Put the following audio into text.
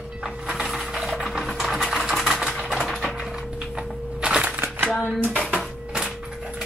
Done.